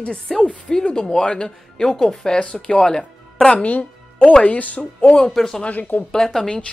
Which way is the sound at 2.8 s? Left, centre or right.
Centre.